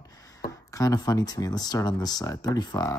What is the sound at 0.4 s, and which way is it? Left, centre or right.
Speech, centre.